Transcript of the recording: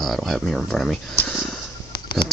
I don't have them here in front of me. Got